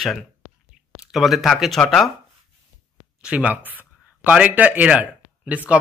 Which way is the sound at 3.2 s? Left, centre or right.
Right.